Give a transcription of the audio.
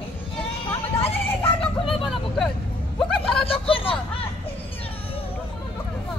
Hadi yeter, dokunma bana bugün. Bugün bana dokunma. Bugün bana dokunma.